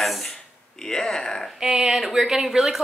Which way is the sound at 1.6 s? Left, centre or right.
Centre.